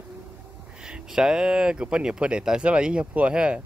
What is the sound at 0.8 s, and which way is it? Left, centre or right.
Speech, centre.